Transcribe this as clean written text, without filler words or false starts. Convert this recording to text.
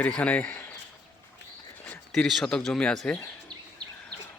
এখানে 30 শতক জমি আছে।